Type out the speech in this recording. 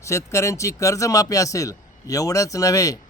शेतकऱ्यांची कर्जमाफी असेल, एवढंच नव्हे.